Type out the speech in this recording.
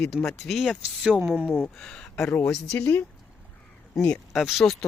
Від Матвія в сьомому розділі, ні, в шостому.